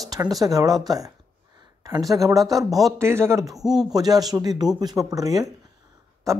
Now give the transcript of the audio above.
ठंड से घबराता है, ठंड से घबराता है। और बहुत तेज़ अगर धूप हो जाए, सीधी धूप इस पर पड़ रही है, तब।